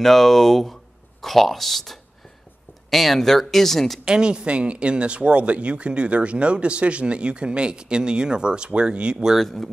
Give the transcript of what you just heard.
No cost. And there isn't anything in this world that you can do. There's no decision that you can make in the universe where